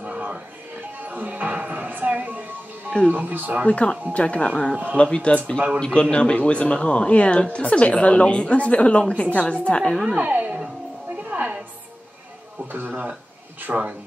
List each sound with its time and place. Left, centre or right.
0.0 s a sound: right
1.0 s music: right
3.1 s speech: right
3.6 s speech: left
10.1 s speech: right
11.2 s music: right
12.7 s speech: right